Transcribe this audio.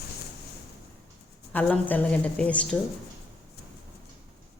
అల్లం తెల్లగడ్డ పేస్టు.